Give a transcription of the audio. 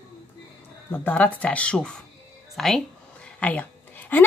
نظارات تاع الشوف، صحيح. هيا. هنا.